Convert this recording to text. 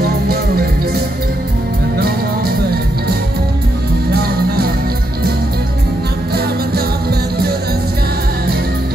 More worries and no more pain. I'm climbing up into the sky.